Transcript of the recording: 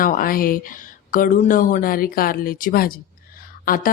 नाव आहे कडू न होणारी कारल्याची भाजी. आता.